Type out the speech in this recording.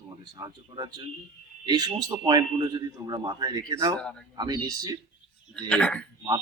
তোমাদের সাহায্য করার জন্য। এই সমস্ত পয়েন্টগুলো যদি তোমরা মাথায় রেখে দাও, আমি নিশ্চিত যে।